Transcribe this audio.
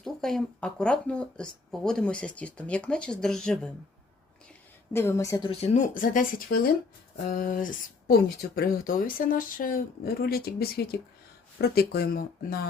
Стукаємо, акуратно поводимося з тістом, як наче з дрожжевим. Дивимося, друзі, ну, за 10 хвилин повністю приготовився наш рулетик, бісквітик. Протикуємо на